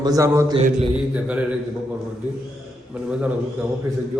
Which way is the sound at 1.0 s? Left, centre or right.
Centre.